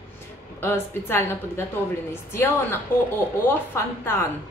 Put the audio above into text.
Специально подготовленный, сделано ООО «Фонтан».